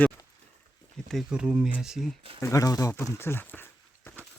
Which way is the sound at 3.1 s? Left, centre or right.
Left.